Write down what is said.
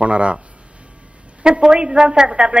போனாரா? போயிட்டு தான் சார் இருக்காப்ல.